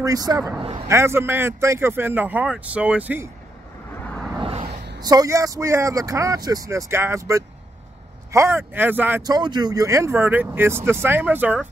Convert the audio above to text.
3:7. As a man thinketh in the heart, so is he. So yes, we have the consciousness, guys, but heart, as I told you, you invert it, it's the same as earth.